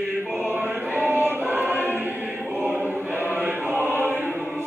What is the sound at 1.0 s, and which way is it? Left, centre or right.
Choir, right.